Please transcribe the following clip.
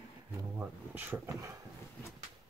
You know what? I'm tripping.